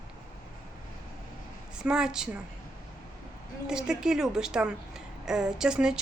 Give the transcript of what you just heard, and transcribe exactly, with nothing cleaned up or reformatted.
Смачно. Ти ж таки любиш там е, чесничок.